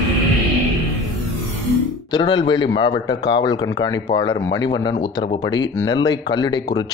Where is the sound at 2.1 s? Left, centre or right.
Left.